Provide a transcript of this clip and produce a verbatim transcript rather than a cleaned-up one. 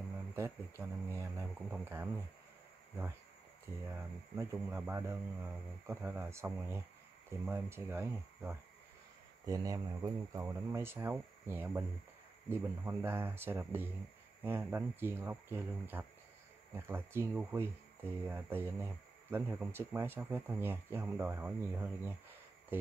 Em test được cho anh em nghe, anh em cũng thông cảm nha. Rồi thì nói chung là ba đơn có thể là xong rồi nha, thì mời em sẽ gửi nha. Rồi thì anh em nào có nhu cầu đánh máy sáu nhẹ bình, đi bình Honda, xe đạp điện nha, đánh chiên lóc chơi lương chạch hoặc là chiên Goofy thì tùy anh em, đánh theo công suất máy sáu phép thôi nha, chứ không đòi hỏi nhiều hơn được nha. Thì.